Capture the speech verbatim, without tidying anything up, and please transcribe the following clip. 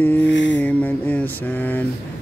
من إنسان.